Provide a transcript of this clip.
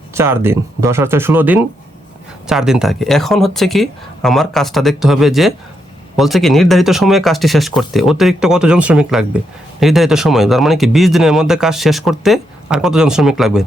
4 দিন, 10 আর 4 16 দিন, 4 দিন থাকে। এখন হচ্ছে কি আমার কাজটা দেখতে হবে যে বলছে কি নির্ধারিত সময়ে কাজটি শেষ করতে অতিরিক্ত কতজন শ্রমিক লাগবে। নির্ধারিত সময়, তার মানে কি 20 দিনের মধ্যে কাজ শেষ করতে আর কতজন শ্রমিক লাগবে।